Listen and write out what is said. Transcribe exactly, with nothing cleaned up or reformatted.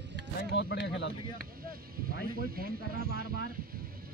नहीं, बहुत बढ़िया खेला भाई। कोई फोन कर रहा बार बार।